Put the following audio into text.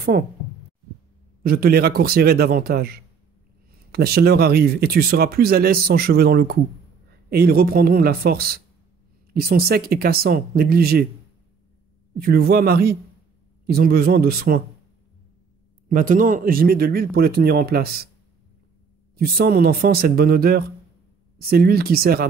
Enfant, je te les raccourcirai davantage. La chaleur arrive et tu seras plus à l'aise sans cheveux dans le cou. Et ils reprendront de la force. Ils sont secs et cassants, négligés. Tu le vois, Marie? Ils ont besoin de soins. Maintenant, j'y mets de l'huile pour les tenir en place. Tu sens, mon enfant, cette bonne odeur? C'est l'huile qui sert à